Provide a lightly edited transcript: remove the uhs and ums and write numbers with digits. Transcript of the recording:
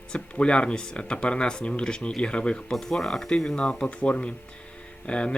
Це популярність та перенесення внутрішніх ігрових платформ активів на платформі.